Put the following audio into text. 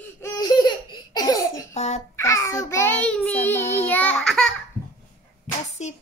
Kasipat, kasipat sa Albania. Bata. Kasipat.